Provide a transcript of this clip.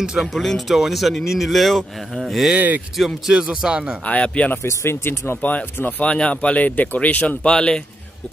Trampoline tutawaonyesha ni nini leo. Kitu ya mchezo sana. Haya, pia na face painting tunafanya pale, decoration pale.